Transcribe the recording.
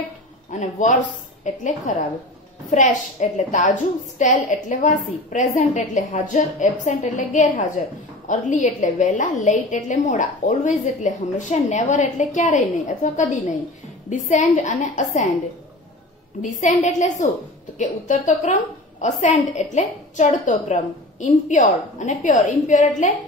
અને વર્સ એટલે ખરાબ. ફ્રેશ એટલે તાજું, સ્ટેલ એટલે વાસી. પ્રેઝન્ટ એટલે હાજર, એબસેન્ટ એટલે ગેરહાજર. અર્લી એટલે વહેલા, લેટ એટલે મોડા. ઓલવેઝ એટલે હંમેશા, નેવર એટલે ક્યારેય નહીં અથવા કદી નહીં. ડિસેન્ડ અને અસેન્ડ. ડિસેન્ડ એટલે શું? તો કે ઉતરતો ક્રમ. અસેન્ડ એટલે ચડતો ક્રમ. ઇમ્પ્યોર અને પ્યોર. ઇમ્પ્યોર એટલે